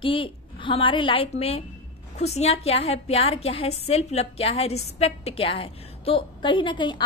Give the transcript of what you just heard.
कि हमारे लाइफ में खुशियां क्या है, प्यार क्या है, सेल्फ लव क्या है, रिस्पेक्ट क्या है। तो कहीं ना कहीं।